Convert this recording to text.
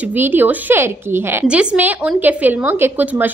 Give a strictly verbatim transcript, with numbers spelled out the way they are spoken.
Video share की है, जिसमें उनके फिल्मों के कुछ।